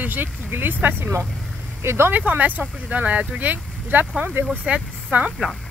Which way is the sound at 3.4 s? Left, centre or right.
Right.